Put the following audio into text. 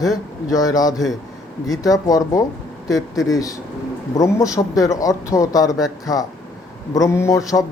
জয় রাধে। গীতা পর্ব 33। ব্রহ্মশব্দের অর্থ তার ব্যাখ্যা। ব্রহ্ম।